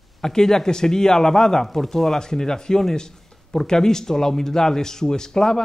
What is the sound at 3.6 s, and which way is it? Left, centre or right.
Speech, centre.